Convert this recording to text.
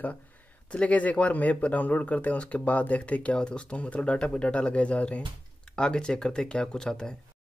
चलिए गाइस एक बार map download करते हैं, उसके बाद देखते हैं क्या होता है दोस्तों। मतलब डाटा पे डाटा लगाए जा रहे हैं, आगे चेक करते हैं क्या कुछ आता है।